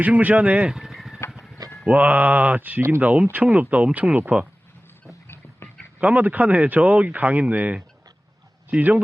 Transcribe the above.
무시무시하네. 와, 지긴다. 엄청 높다. 엄청 높아. 까마득하네. 저기 강 있네. 이 정도.